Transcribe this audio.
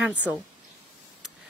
Cancel.